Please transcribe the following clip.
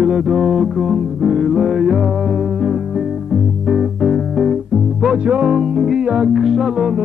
Byle dokąd, byle jak. Pociągi jak szalone.